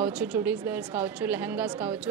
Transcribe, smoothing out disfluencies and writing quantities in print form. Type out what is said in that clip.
కావచ్చు, చుడీదార్స్ కావచ్చు, లెహంగాస్ కావచ్చు.